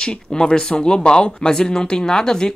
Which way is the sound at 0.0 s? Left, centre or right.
Centre.